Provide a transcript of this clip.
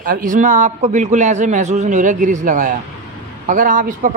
अब इसमें आपको बिल्कुल ऐसे महसूस नहीं हो रहा ग्रीस लगाया। अगर आप इस पर।